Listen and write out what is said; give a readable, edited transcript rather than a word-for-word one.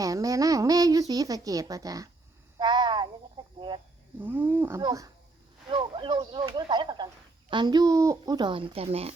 แม่นางแม่อยู่ศรีสะเกษป่ะจ้ะ จ้าอยู่ศรีสะเกษ อืออำเภอ ลูกอยู่ไสคะกัน อันอยู่อุดรจ้ะแม่